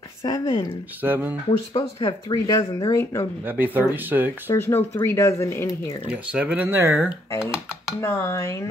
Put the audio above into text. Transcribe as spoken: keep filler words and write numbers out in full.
Seven. Seven. We're supposed to have three dozen. There ain't no... That'd be thirty-six. There's no three dozen in here. You got seven in there. Eight, nine.